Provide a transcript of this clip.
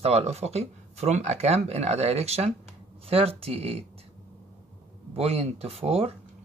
المستوى الأفقي from a camp in a direction 38.4.